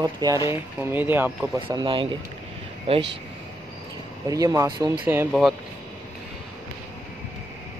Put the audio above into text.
बहुत प्यारे हैं, उम्मीद है आपको पसंद आएंगे। और ये मासूम से हैं बहुत।